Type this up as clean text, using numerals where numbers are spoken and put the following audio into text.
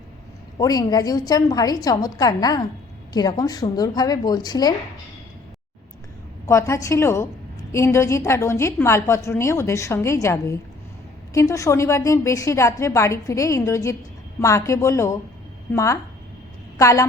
ওর ইংরাজি উচ্চারণ ভারী চমৎকার না, কীরকম সুন্দরভাবে বলছিলেন। কথা ছিল ইন্দ্রজিৎ আর রঞ্জিত মালপত্র নিয়ে ওদের সঙ্গেই যাবে, কিন্তু শনিবার দিন বেশি রাত্রে বাড়ি ফিরে ইন্দ্রজিৎ মাকে বলল, মা, কাল।